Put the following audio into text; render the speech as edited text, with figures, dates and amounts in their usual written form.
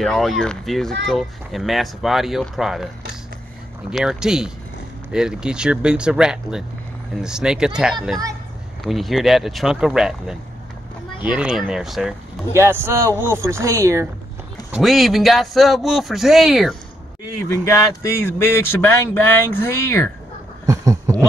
Get all your physical and massive audio products. And guarantee that it'll get your boots a rattling and the snake a tattling when you hear that the trunk a rattling. Get it in there, sir. We got subwoofers here. We even got subwoofers here. We even got these big shebang bangs here.